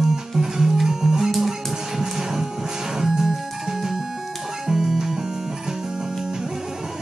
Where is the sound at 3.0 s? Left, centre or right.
Centre.